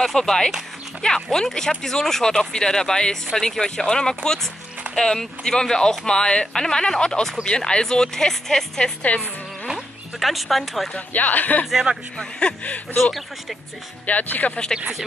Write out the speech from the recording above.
Vorbei. Ja, und ich habe die Solo-Short auch wieder dabei. Ich verlinke euch hier auch nochmal kurz. Die wollen wir auch mal an einem anderen Ort ausprobieren. Also Test, Test, Test, Test. Mhm. Wird ganz spannend heute. Ja. Bin selber gespannt. Und so. Chica versteckt sich. Ja, Chica versteckt sich immer.